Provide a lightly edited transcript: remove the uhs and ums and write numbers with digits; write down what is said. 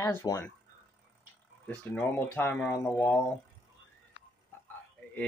Has one. Just a normal timer on the wall.